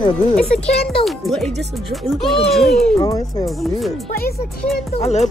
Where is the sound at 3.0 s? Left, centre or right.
Centre.